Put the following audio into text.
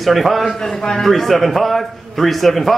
75, 375, 375.